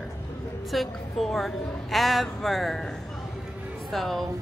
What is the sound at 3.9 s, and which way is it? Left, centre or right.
Speech, centre.